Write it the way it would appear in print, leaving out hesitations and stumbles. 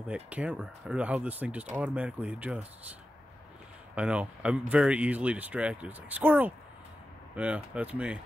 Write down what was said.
That camera, or how this thing just automatically adjusts. I know, I'm very easily distracted. It's like, squirrel! Yeah, that's me.